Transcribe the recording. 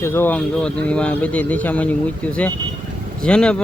જો આમ જો તમે, બધી દિશામાંની મૂર્તિઓ છે જેને.